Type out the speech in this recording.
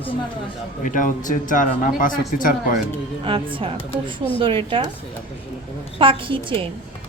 এটা হচ্ছে 4 আনা 5 রত্তি 4 পয়েন্ট। আচ্ছা, খুব সুন্দর এটা পাখি চেন।